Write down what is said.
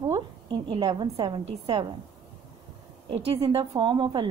In 1177. It is in the form of a